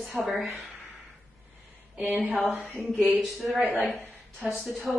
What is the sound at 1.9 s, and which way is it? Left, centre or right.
Speech, right.